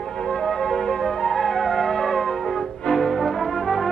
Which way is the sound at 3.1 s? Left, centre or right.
Centre.